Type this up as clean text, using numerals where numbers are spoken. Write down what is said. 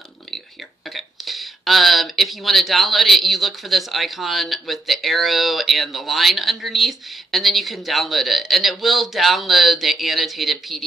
Let me go here. Okay. If you want to download it, you look for this icon with the arrow and the line underneath, and then you can download it. And it will download the annotated